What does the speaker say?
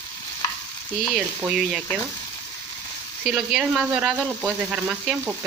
Y el pollo ya quedó. Si lo quieres más dorado, lo puedes dejar más tiempo.